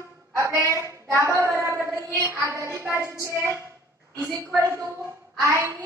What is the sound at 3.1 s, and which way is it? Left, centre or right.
Speech, right.